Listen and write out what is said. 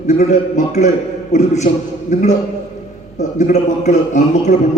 നിങ്ങളുടെ മക്കളെ ഒരു നിമിഷം നിങ്ങളുടെ മക്കള്, ആൺമക്കള്.